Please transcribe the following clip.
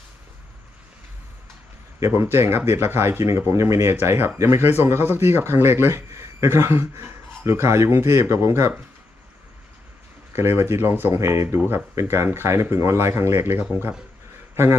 เดี๋ยวผมแจ้งอัปเดตราคาอีกทีหนึ่งกับผมยังไม่แน่ใจครับ ยังไม่เคยส่งกับเขาสักทีครับครั้งแรกเลยนะครับ ลูกค้าอยู่กรุงเทพกับผมครับ ก็เลยว่าจะลองส่งให้ดูครับ เป็นการขายน้ำผึ้งออนไลน์ครั้งแรกเลยครับผมครับ ถ้างั้น